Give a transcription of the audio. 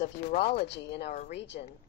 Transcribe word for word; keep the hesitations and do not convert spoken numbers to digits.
Of urology in our region.